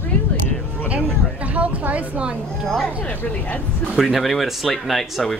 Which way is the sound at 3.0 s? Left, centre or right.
Left.